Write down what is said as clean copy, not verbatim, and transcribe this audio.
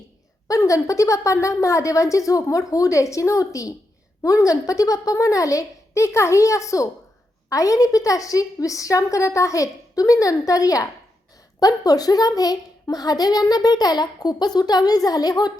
पण गणपती बाप्पांना महादेवांची झोपमोड होऊ द्यायची नव्हती, म्हणून गणपती बाप्पा म्हणाले, ते काहीही असो, आई आणि पिताश्री विश्राम करत आहेत, तुम्ही नंतर या. पण परशुराम हे महादेव यांना भेटायला खूपच उतावीळ झाले होते.